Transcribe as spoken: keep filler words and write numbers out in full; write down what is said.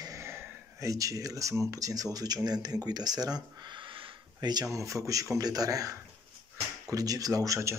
Aici lăsăm puțin să usuce unde am tencuit aseară. Aici am făcut și completarea cu rigips la ușa aceasta.